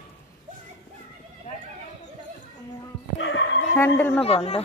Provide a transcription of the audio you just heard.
Handle में बांध।